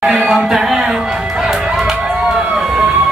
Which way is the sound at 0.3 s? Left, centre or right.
Centre.